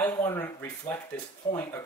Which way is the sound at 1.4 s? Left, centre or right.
Left.